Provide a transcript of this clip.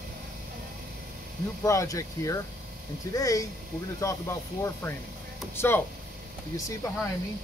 New project here, and today we're going to talk about floor framing. So, you see behind me,